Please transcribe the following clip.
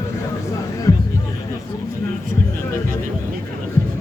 Yok 700 bilmiyorum, ben haberim yok.